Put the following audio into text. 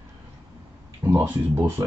O nosso esboço.